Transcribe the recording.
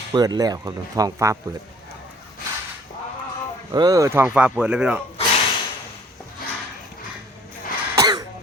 เปิดแล้วครับท้องฟ้าเปิด เออท้องฟ้าเปิดแล้วพี่น้อง